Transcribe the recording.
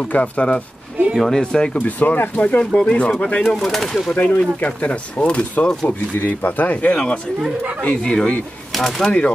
کفتر است. یعنی سعی که بسیار احمد جان بابای سیاپتینا، مادر سیاپتینا این کفتر است. او بسیار خوب، زیری پتای. این زیرایی اصلا.